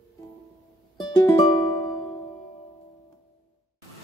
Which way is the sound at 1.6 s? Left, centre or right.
Centre.